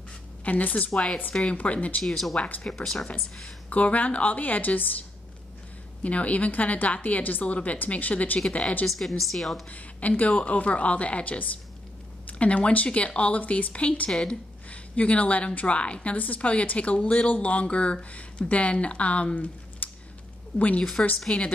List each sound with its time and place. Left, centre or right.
0.5 s a woman's voice: left
0.9 s a woman's voice: centre
2.0 s a woman's voice: centre
3.7 s a woman's voice: left
6.0 s a woman's voice: left
8.8 s a woman's voice: centre
9.7 s a woman's voice: left
19.8 s a sound: left
20.5 s a woman's voice: left
21.3 s a woman's voice: centre